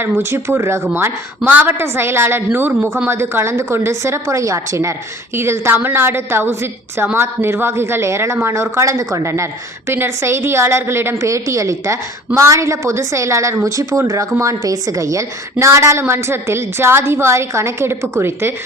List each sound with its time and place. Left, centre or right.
0.0 s a woman's voice: right